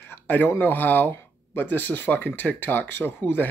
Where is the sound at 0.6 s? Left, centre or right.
Left.